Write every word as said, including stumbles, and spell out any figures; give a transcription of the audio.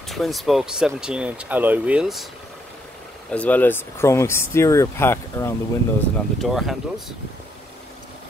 Twin spoke seventeen inch alloy wheels, as well as a chrome exterior pack around the windows and on the door handles.